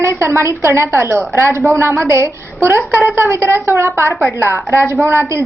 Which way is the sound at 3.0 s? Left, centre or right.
Right.